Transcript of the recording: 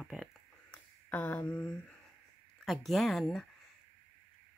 It. Again,